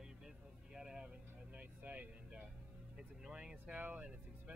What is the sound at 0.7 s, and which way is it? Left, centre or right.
Music, centre.